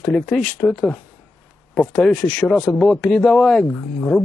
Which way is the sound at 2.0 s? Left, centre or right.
Centre.